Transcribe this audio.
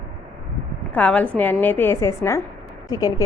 కావాల్సినవి అన్నీ అయితే వేసేసిన. చికెన్కి.